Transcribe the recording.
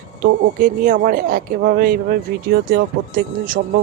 তো ওকে নিয়ে আমার একেভাবে এইভাবে ভিডিও দেওয়া প্রত্যেক দিন সম্ভব।